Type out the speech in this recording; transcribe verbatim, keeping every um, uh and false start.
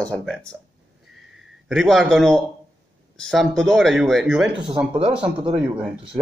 Salvezza. Riguardano Sampdoria Juve, Juventus Sampdoria, Sampdoria Juventus.